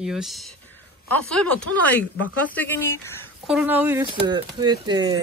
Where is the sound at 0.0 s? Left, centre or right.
Centre.